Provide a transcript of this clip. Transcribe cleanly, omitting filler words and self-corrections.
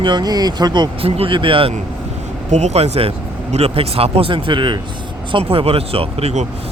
대통령이 결국 중국에 대한 보복관세 무려 104%를 선포해버렸죠. 그리고